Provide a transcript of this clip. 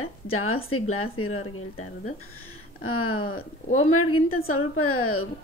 ಜಾಸ್ತಿ ಗ್ಲಾಸ್ ಇರೋರ್ಗೆ ಹೇಳ್ತಾ ಇರೋದು. ಹೋಮ್ಮೇಡ್ಗಿಂತ ಸ್ವಲ್ಪ.